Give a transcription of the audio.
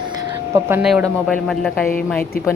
पप्पांना एवढं मोबाईलमधलं काही माहिती पण.